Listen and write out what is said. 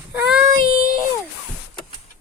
Hayır.